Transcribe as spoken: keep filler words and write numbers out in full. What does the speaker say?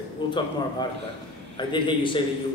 We'll talk more about it, but I did hear you say that you